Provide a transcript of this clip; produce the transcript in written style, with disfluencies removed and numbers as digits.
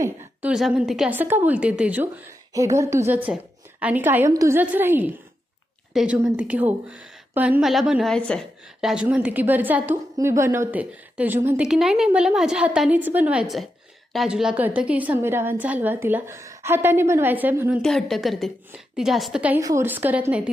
तुळजा म्हणते की असं का बोलते तेजू, हे घर तुझंच आहे आणि कायम तुझंच राहील. तेजू म्हणते की हो, पण मला बनवायचं आहे. राजू म्हणते की बरं जा तू, मी बनवते. तेजू म्हणते की नाही नाही, मला माझ्या हातानेच बनवायचं आहे. राजूला कळतं की समीररावांचा हलवा तिला हाताने बनवायचा आहे, म्हणून ती हट्ट करते. ती जास्त काही फोर्स करत नाही.